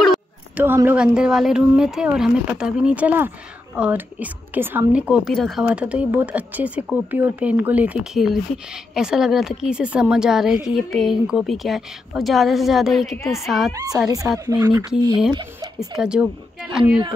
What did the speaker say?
तो हम लोग अंदर वाले रूम में थे और हमें पता भी नहीं चला। और इसके सामने कॉपी रखा हुआ था, तो ये बहुत अच्छे से कॉपी और पेन को लेके खेल रही थी। ऐसा लग रहा था कि इसे समझ आ रहा है कि ये पेन कॉपी क्या है। और ज़्यादा से ज़्यादा ये कितने 7-7.5 महीने की है। इसका जो।